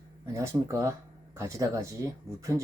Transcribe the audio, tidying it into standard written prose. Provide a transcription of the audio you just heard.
안녕하십니까. 가지다가지 무편집.